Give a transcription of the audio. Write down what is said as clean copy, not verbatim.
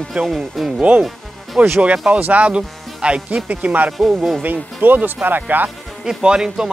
Então, um gol, o jogo é pausado, a equipe que marcou o gol vem todos para cá e podem tomar.